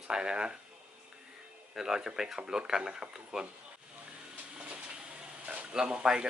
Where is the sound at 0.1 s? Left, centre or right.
Centre.